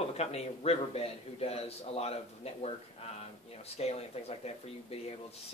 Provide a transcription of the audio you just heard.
Of a company, Riverbed, who does a lot of network, scaling and things like that for you to be able to